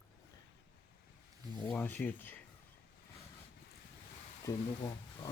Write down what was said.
Wasit. Contoh.